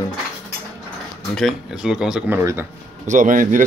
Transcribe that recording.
Ok, eso es lo que vamos a comer ahorita. What's up, man? Mira.